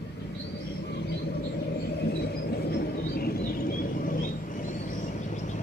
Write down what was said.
(no speech)